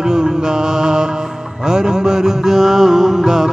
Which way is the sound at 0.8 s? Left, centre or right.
Centre.